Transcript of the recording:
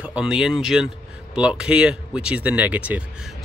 On the engine block here, which is the negative.